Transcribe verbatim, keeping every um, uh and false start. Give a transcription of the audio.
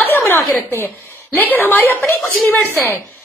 बना के रखते हैं, लेकिन हमारी अपनी कुछ लिमिट्स हैं।